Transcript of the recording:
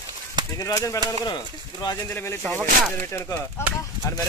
ఇది రాజు పెడదాం అనుకున్నాను. ఇది రాజు మళ్ళీ పెట్టానుకో. అది మరి.